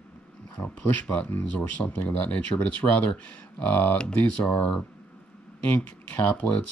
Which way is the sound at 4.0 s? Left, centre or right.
Centre.